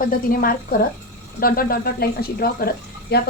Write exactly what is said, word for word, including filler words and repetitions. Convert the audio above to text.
पद्धतीने मार्क करत dot dot dot dot line अशी ड्रॉ करत या.